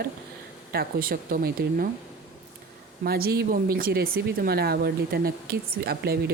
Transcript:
टाकू शकतो मैत्रिणींनो. माझी ही बोंबीलची रेसिपी तुम्हाला आवडली तर नक्कीच आपल्या व्हिडिओ.